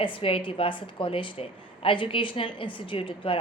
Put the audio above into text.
SVIT Vasad કોલેજને educational institute દ્વારા.